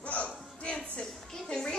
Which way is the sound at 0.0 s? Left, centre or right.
Left.